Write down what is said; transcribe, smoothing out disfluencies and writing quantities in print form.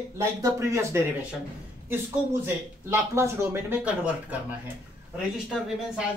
Like the previous derivation, इसको मुझे Laplace domain में कन्वर्ट करना है। Resistor remains as.